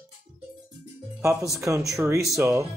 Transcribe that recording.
Papas con chorizo.